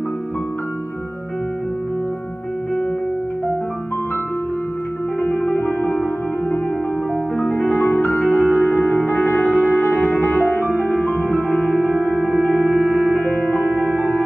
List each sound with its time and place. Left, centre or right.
5.2 s music: left
7.3 s music: left